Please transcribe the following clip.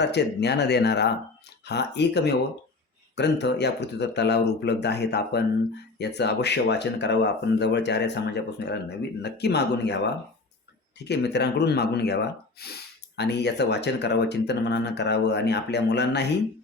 ज्ञान देणारा हा एकमेव ग्रंथ या पृथ्वी तलावर उपलब्ध आहेत. आपण याचं अवश्य वाचन करावं. आपण जवळच्या आर्य समाजापासून याला नक्की मागून घ्यावा. ठीक आहे, मित्रांकडून मागून घ्यावा आणि याचं वाचन करावं, चिंतन मनन करावं आणि आपल्या मुलांनाही.